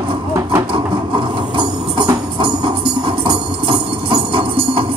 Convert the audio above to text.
(no speech)